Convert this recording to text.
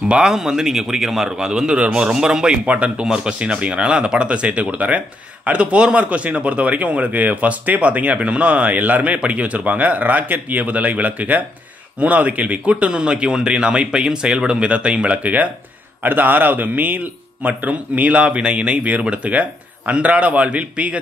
பாகம் வந்து நீங்கள் குறிக்கிற மாதிரி இருக்கும். அது வந்து ரொம்ப ரொம்ப ரொம்ப important 2 mark question அப்படிங்கிறனால அந்த படத்தை சேர்த்து கொடுத்தாரு. அடுத்து 4 மார்க் கொஸ்டினை பொறுத்த வரைக்கும் உங்களுக்கு ஃபஸ்ட்டே பார்த்தீங்க அப்படின்னம்னா எல்லாருமே படிக்க வச்சிருப்பாங்க. ராக்கெட் ஏவுதலை விளக்குக. மூணாவது கேள்வி, கூட்டு நுண்ணோக்கி ஒன்றின் அமைப்பையும் செயல்படும் விதத்தையும் விளக்குக. அடுத்து ஆறாவது, மீள் மற்றும் மீளா வினையினை வேறுபடுத்துக. அன்றாட வாழ்வில் pH.